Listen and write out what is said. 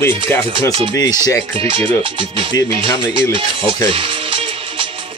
Got a gun so big, Shaq can pick it up. If you feel me, I'm the illest. Okay.